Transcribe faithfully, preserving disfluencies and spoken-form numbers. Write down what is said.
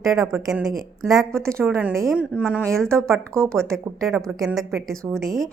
కుట్టేటప్పుడు కిందకి. లేకపోతే చూడండి, మనం ఎలుతో పట్టుకోకపోతే కుట్టేటప్పుడు కిందకి పెట్టి సూది.